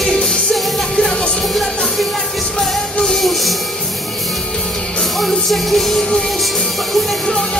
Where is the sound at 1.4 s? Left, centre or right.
Centre.